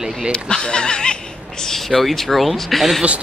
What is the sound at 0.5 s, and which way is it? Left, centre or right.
Speech, left.